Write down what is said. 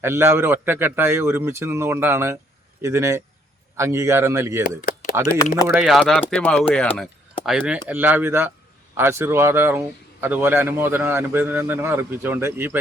എല്ലാവരും ഒറ്റക്കെട്ടായി ഒരുമിച്ച് നിന്നുകൊണ്ടാണ് ഇതിന് അംഗീകാരം നൽകിയത്. അത് ഇന്നിവിടെ യാഥാർത്ഥ്യമാവുകയാണ്. അതിന് എല്ലാവിധ ആശീർവാദവും അതുപോലെ അനുമോദന അനുമോദനങ്ങളും അർപ്പിച്ചുകൊണ്ട് ഈ.